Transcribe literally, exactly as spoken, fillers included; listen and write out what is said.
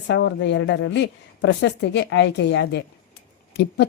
ಸಾವಿರದ ಎರಡರಲ್ಲಿ ಪ್ರಶಸ್ತಿಗೆ ಆಯ್ಕೆಯಾದೆ. ಇಪ್ಪತ್ತು.